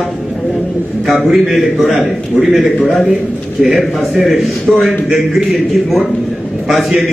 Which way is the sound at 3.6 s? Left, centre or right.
Centre.